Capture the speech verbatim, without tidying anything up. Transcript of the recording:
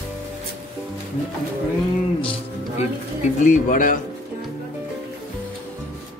Idli vada.